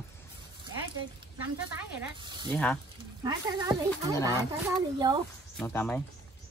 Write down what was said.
Để 5-6 tái rồi đó. Vậy hả? Hái cái đó đi, hái lại cái đó đi vô. Nó cầm ấy.